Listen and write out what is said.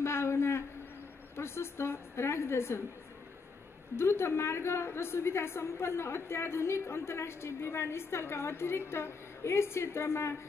सम्भावना प्रशस्त राख्दछ। द्रुत मार्ग र सुविधा सम्पन्न अत्याधुनिक अन्तर्राष्ट्रिय विमानस्थलका अतिरिक्त यस क्षेत्रमा।